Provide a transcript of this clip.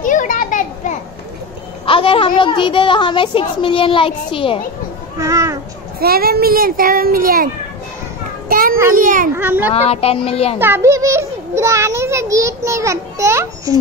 अगर हम लोग जीते तो हमें 6 मिलियन लाइक्स चाहिए। हाँ, 7 million, 7 million, 10 million. हम लोग हाँ, 10 मिलियन। कभी भी ग्रैनी से जीत नहीं सकते।